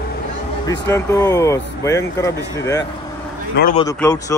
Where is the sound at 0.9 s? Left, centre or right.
Centre.